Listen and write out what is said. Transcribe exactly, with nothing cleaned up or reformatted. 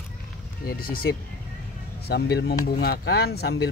Ya, disisip sambil membungakan, sambil.